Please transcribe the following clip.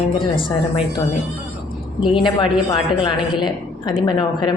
ഭയങ്കര രസകരമായി തോന്നി. ലീന പാടിയ പാട്ടുകളാണെങ്കിൽ അതിമനോഹരം.